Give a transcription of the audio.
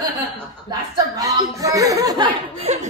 That's the wrong word.